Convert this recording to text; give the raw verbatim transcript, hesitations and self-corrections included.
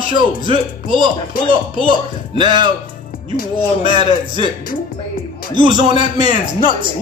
Show. Zip, pull up, pull up, pull up. Now, you all mad at Zip. You was on that man's nuts.